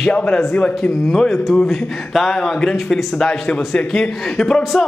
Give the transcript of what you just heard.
GeoBrasil aqui no YouTube, tá? É uma grande felicidade ter você aqui. E produção,